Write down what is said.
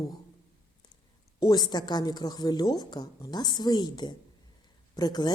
Ось така мікрохвильовка у нас вийде.